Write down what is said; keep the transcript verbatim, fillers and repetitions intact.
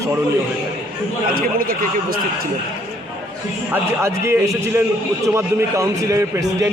স্মরণীয় হয়ে থাকে। আজকে মূলত কে কে উপস্থিত ছিলেন? আজ আজকে এসেছিলেন উচ্চ মাধ্যমিক কাউন্সিলের প্রেসিডেন্ট।